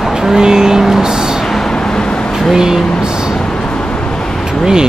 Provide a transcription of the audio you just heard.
Dreams, dreams, dreams.